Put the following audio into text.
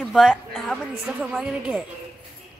But how many stuff am I gonna get?